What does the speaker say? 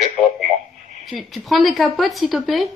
Ça va pour moi. Tu prends des capotes, s'il te plaît?